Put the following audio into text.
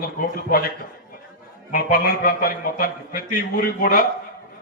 కోట్ల ప్రాజెక్టు మన పల్నాడు ప్రాంతానికి మొత్తానికి ప్రతి ఊరికి కూడా.